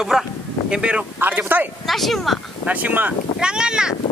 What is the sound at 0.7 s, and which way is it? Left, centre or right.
Speech, right.